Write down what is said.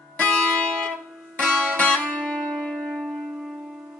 (no speech)